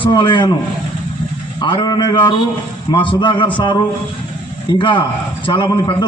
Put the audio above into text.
అయ్యాను. ఆర్వీఎన్ఏ గారు, మా సుధాకర్ సారు, ఇంకా చాలామంది పెద్ద.